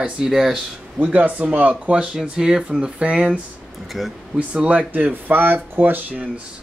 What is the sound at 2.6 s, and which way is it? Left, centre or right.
Speech, right.